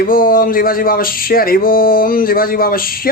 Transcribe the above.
Om Shiva Shiva Hari Om Shiva Shiva.